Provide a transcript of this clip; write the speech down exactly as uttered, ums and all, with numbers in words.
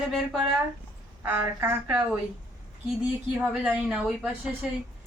বের করা, আর কাঁকড়া ওই কি দিয়ে কি হবে জানি না। ওই পাশে সেই।